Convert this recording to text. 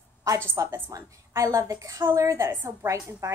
I just love this one. I love the color, that it's so bright and vibrant.